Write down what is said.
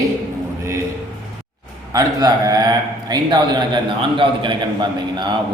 100. அடுத்ததாக ஐந்தாவது கணக்கில் நான்காவது கணக்குன்னு பார்த்தீங்கன்னா.